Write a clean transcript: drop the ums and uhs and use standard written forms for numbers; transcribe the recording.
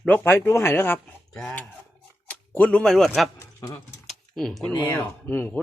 ดกไผ่ตู้มาให้นะครับ จ้า ขุดหลุมไว้รวดครับ ขุดหลุมไว้ แนว ขุด